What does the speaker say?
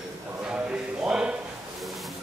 Moin.